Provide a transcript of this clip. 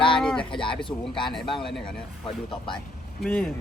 นี่จะขยายไปสู่วงการไหนบ้างแล้วเนี่ยกันเนี่ยคอยดูต่อไป นี่